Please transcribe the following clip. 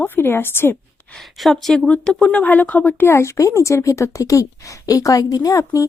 ফিরে আসছে। সবচেয়ে গুরুত্বপূর্ণ ভালো খবরটি আসবে নিজের ভেতর থেকেই। এই কয়েকদিনে আপনি